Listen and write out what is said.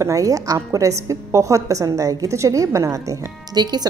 बनाइए, आपको रेसिपी बहुत पसंद आएगी। तो चलिए बनाते हैं। देखिए।